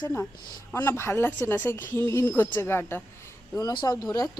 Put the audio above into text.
না আমার না ভালো লাগছে না, সে ঘিন ঘিন করছে গাটা। এগুলো সব ধরে।